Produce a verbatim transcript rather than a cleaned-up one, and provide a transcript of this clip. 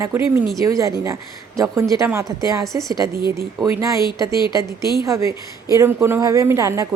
করি আমি নিজেও জানি না, যখন যেটা মাথাতে আসে সেটা দিয়ে দিই। ওই না এইটাতে এটা দিতেই হবে এরম কোনোভাবে আমি রান্না করি।